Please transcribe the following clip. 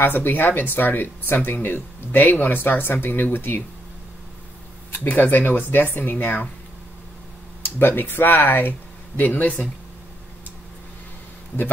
Possibly haven't started something new. They want to start something new with you because they know it's destiny now. But McFly didn't listen.